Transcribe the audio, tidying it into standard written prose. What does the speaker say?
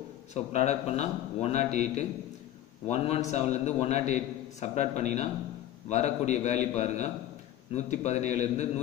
So product பண்ணால் 108. 117லேருந்து 108 subtract பண்ணிங்கன்னா வரக்கூடிய வேல்யூ பாருங்கள். 117லேருந்து.